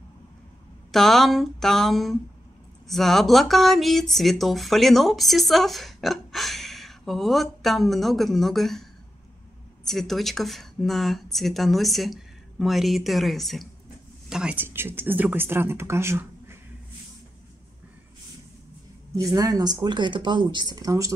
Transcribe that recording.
Там, за облаками цветов фаленопсисов. Вот там много-много цветочков на цветоносе Марии Терезы. Давайте чуть с другой стороны покажу. Не знаю, насколько это получится, потому что